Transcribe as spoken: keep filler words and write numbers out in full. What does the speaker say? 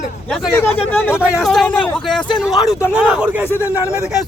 ఒక ఎస్ఐని ఒక ఎస్ఐని వాడు దొంగ నా కొడుకు వేసేది దాని మీద కేసు.